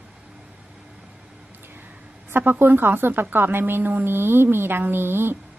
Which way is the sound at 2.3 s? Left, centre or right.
Right.